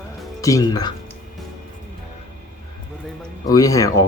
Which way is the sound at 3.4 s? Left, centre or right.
Centre.